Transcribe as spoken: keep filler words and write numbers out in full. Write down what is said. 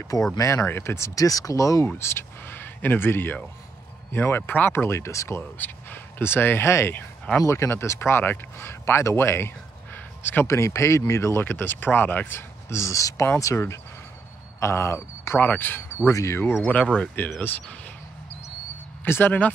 Straightforward manner, if it's disclosed in a video, you know, it properly disclosed, to say, hey, I'm looking at this product. By the way, this company paid me to look at this product. This is a sponsored uh, product review or whatever it is. Is that enough?